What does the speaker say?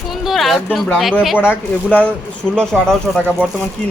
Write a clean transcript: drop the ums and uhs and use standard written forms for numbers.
সুন্দর। একদম brand product, এগুলা 1600-1800 টাকা বর্তমান কি।